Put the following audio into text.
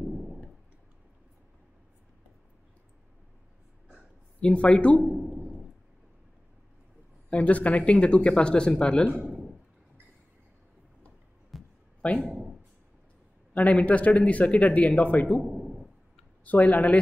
In phi2, I am just connecting the two capacitors in parallel. Fine. And I am interested in the circuit at the end of phi2. So I'll analyze